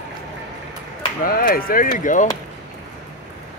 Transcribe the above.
Nice, there you go.